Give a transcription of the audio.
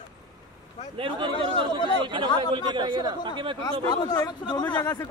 नहीं, रुको रुको रुको रुको, बोल के जाओ, बोल के जाओ। आगे मैं खुद दोनों जगह से।